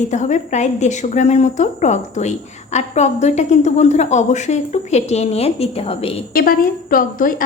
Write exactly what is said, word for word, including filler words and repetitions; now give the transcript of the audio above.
দিতে হবে প্রায় দেড়শো গ্রামের মতো টক দই। আর টক দইটা কিন্তু বন্ধুরা অবশ্যই একটু ফেটিয়ে নিয়ে দিতে হবে। এবারে টক দই।